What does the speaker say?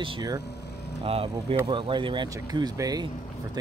This year, we'll be over at Riley Ranch at Coos Bay for